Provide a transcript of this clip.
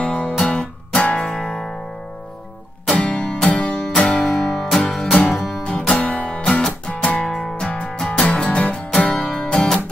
(no speech)